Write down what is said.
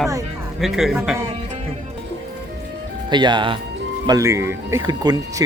เคยค่ะ ไม่เคยมา ครั้งแรก พญาบรรลือเอ้ยคุณชื่อ